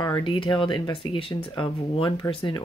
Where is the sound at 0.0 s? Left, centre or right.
Centre.